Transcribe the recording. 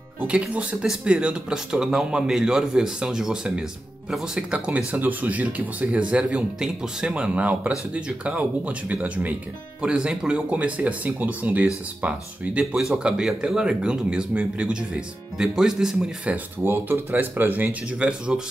O que é que você está esperando para se tornar uma melhor versão de você mesmo? Para você que está começando, eu sugiro que você reserve um tempo semanal para se dedicar a alguma atividade maker. Por exemplo, eu comecei assim quando fundei esse espaço e depois eu acabei até largando mesmo meu emprego de vez. Depois desse manifesto, o autor traz pra gente diversos outros